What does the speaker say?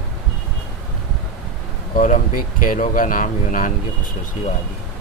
Olympic खेलों का नाम यूनान की खुसूसी वादी।